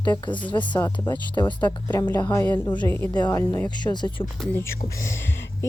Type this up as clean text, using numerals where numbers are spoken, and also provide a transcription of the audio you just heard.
Як звисати. Бачите, ось так прям лягає дуже ідеально, якщо за цю петличку.